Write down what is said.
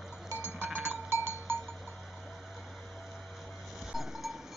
(no speech)